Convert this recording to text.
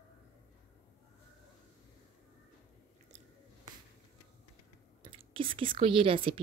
किस किस को ये रेसिपी।